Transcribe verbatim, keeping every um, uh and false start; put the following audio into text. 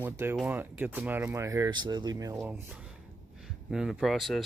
What they want, get them out of my hair so they leave me alone. And in the process,